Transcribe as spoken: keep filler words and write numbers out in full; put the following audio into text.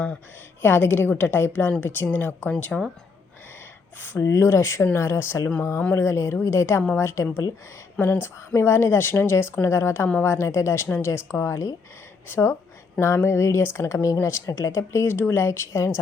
యాదగిరిగుట్ట టైప్లో అనిపించింది నాకు కొంచెం. ఫుల్ రష్ ఉన్నారు, అసలు మామూలుగా లేరు. ఇదైతే అమ్మవారి టెంపుల్. మనం స్వామివారిని దర్శనం చేసుకున్న తర్వాత అమ్మవారిని అయితే దర్శనం చేసుకోవాలి. సో నా వీడియోస్ కనుక మీకు నచ్చినట్లయితే please do like, share and.